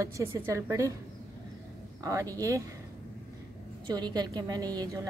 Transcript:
अच्छे से चल पड़े। और ये चोरी करके मैंने ये जो।